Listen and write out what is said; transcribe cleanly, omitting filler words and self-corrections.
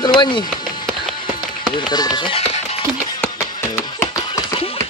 El guañi. ¿El carro que pasó?